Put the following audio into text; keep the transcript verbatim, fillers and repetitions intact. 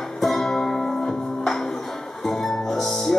Hacia